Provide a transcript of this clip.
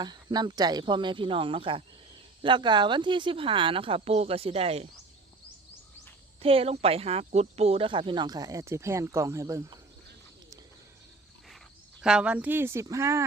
น้ำใจพ่อแม่พี่น้องเนาะค่ะ แล้วก็วันที่15เนาะค่ะ ปู่ก็สิได้ เทลงไปหากุดปูเด้อค่ะ พี่น้องค่ะแอดสิแพนกล่องให้เบิ่ง ค่ะ วันที่15